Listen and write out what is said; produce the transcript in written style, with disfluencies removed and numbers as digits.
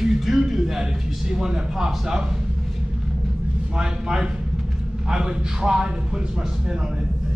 You do that, if you see one that pops up, I would try to put as much spin on it.